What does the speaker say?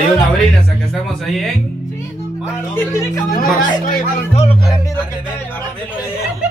31 abril, hasta que estamos ahí en marzo.